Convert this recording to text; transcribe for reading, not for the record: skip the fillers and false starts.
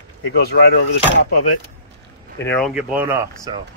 It goes right over the top of it and it won't get blown off. So.